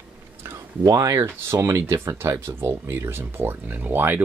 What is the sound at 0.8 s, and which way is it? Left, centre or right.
Speech, right.